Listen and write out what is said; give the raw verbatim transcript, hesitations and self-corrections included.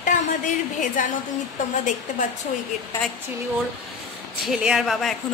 আমাদের ভেজানো, তুমি তোমরা দেখতে পাচ্ছ ওই গেটটা। অ্যাকচুয়ালি ওর ছেলে আর বাবা এখন।